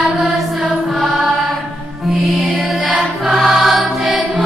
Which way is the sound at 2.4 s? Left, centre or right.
Centre.